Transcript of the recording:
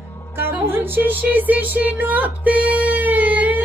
Că am muncit și zi și noapte.